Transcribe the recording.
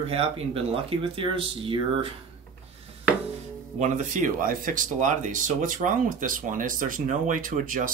Happy and been lucky with yours, you're one of the few. I've fixed a lot of these. So what's wrong with this one is there's no way to adjust.